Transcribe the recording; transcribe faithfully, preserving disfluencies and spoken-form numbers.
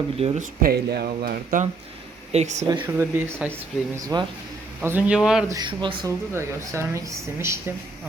Biliyoruz P L A'lardan. Ekstra şurada bir saç spreyimiz var. Az önce vardı, şu basıldı da göstermek istemiştim.